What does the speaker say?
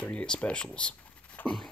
38 Specials.